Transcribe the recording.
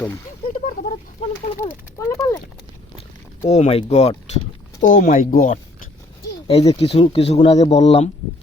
Oh my god, oh my god. এই যে কিছুক্ষণ আগে বললাম।